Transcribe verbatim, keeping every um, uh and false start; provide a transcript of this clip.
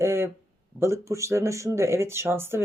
E, balık burçlarına şunu diyor. Evet, şanslı.